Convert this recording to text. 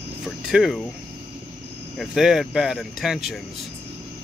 For two, if they had bad intentions,